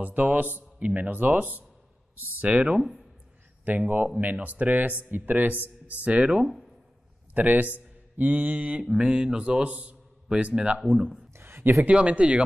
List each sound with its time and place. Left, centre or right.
0.0 s speech: right
2.8 s speech: centre
3.8 s speech: right
6.4 s speech: centre
7.3 s speech: right; by 11.2 s centre
11.3 s a sound: right
11.9 s speech: right